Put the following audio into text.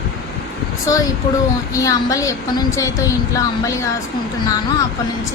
So ఇప్పుడు ఈ అంబలి ఎప్పటి నుంచి అయితే ఇంట్లో అంబలి కాసుకుంటున్నానో అప్పటి నుంచి.